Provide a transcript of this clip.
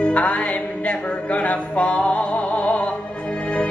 I'm never gonna fall.